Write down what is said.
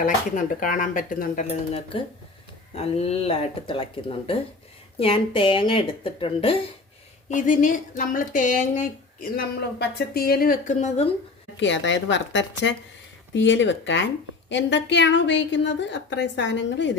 തിളയ്ക്കുന്നുണ്ട്, കാണാൻ പറ്റുന്നുണ്ടല്ലോ നിങ്ങൾക്ക്. നല്ലതായിട്ട് തിളയ്ക്കുന്നുണ്ട്. ഞാൻ തേങ്ങ എടുത്തിട്ടുണ്ട്. ഇതിന് നമ്മൾ തേങ്ങ നമ്മൾ പച്ചത്തീയൽ വെക്കുന്നതും ഒക്കെ, അതായത് വറുത്തരച്ച തീയൽ വെക്കാൻ എന്തൊക്കെയാണോ ഉപയോഗിക്കുന്നത് അത്രയും സാധനങ്ങൾ.